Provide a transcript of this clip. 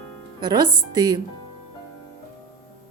Рости.